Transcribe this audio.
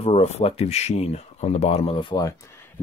A reflective sheen on the bottom of the fly.